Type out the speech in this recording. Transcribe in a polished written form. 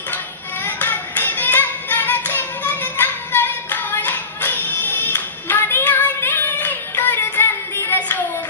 മതിയായി തേനിന്തൊരു ചന്ദിര ശോഭ.